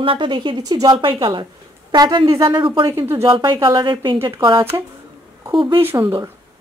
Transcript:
ওনাটা দেখিয়ে দিচ্ছি, জলপাই কালার প্যাটার্ন ডিজাইনের উপরে কিন্তু জলপাই কালারের প্রিন্টেড করা আছে, খুবই সুন্দর।